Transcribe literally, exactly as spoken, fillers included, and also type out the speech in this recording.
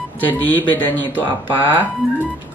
Jadi bedanya itu apa?